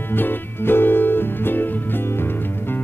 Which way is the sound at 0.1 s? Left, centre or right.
Left.